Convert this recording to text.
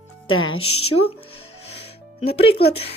Те, що, наприклад,